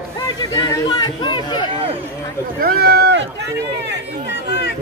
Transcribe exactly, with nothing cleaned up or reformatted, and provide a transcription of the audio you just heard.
Mat eighteen, Matt Arnold on the